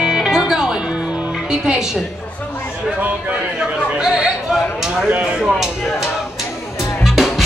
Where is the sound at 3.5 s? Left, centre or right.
Centre.